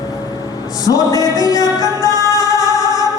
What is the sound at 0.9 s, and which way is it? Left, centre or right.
Music, left.